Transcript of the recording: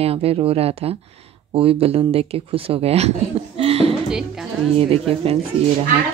यहाँ पे रो रहा था, वो भी बलून देख के खुश हो गया। तो ये देखिए फ्रेंड्स, ये रहा।